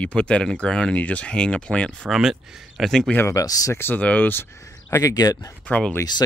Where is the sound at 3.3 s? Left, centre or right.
Left.